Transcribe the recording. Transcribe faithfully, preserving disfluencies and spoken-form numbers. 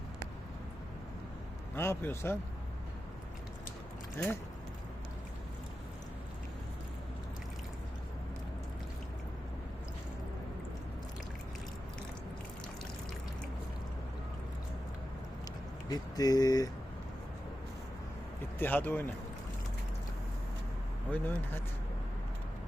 Ne yapıyorsun sen? He? Bitti. Bitti, hadi oyna. Oyna oyna hadi.